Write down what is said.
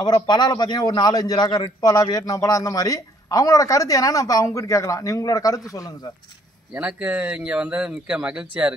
அப்புறம் பலால பார்த்தீங்கன்னா ஒரு 4-5 ரகம் ரெட் பலா, வியட்நாம் பலா, அந்த மாதிரி. அவங்களோட கருத்து என்னன்னு அப்போ அவங்ககிட்ட கேட்கலாம். நீ உங்களோட கருத்து சொல்லுங்கள் சார். எனக்கு இங்கே வந்து மிக்க மகிழ்ச்சியாக.